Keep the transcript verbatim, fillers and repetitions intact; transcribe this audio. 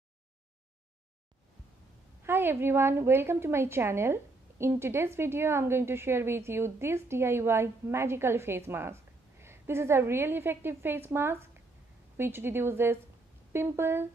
Hi everyone, welcome to my channel. In today's video, I'm going to share with you this D I Y magical face mask. This is a really effective face mask which reduces pimple,